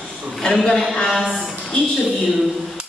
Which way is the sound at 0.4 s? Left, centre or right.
Centre.